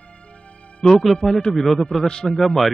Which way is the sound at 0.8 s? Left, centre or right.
Centre.